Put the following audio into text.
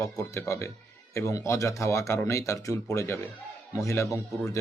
করতে পাবে এবং অযথা অকারণেই তার চুল পড়ে যাবে। মহিলা এবং পুরুষদের।